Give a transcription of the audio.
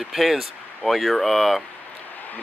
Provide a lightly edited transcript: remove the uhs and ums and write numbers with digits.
Depends on your